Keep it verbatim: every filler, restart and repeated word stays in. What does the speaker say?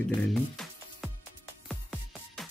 ಇದರಲ್ಲಿ.